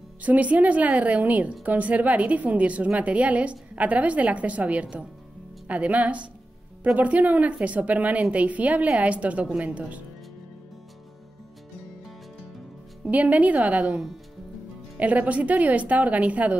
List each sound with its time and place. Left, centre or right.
0.2 s a woman's voice: centre
13.0 s a woman's voice: centre